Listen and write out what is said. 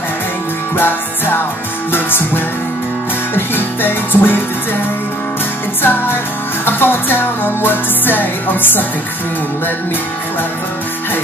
Angry, grabs the towel, looks away, and he fades with the day. And I fall down on what to say. Oh, something clean, let me be clever. Hey.